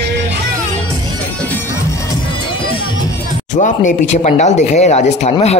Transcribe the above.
जो आपने पीछे पंडाल देखा है राजस्थान में हर